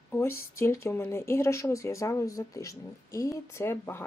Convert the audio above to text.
Ось стільки у мене іграшок зв'язалось за тиждень. І це багато.